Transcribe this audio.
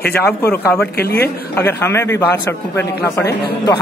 हिजाब को रुकावट के लिए अगर हमें भी बाहर सड़कों पर निकलना पड़े तो।